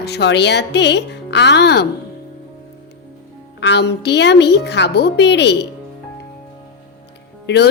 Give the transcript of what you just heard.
সরেয়াতে আম, আমটি আমি খাবো পেড়ে।